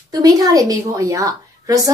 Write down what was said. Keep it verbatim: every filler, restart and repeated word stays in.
သူမေးထားတဲ့မေးခွန်းအရ result.